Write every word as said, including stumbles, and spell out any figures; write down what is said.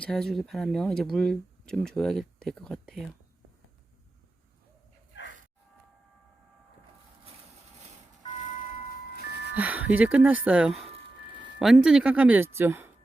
자라주길 바라며 이제 물 좀 줘야 될 것 같아요. 아, 이제 끝났어요. 완전히 깜깜해졌죠.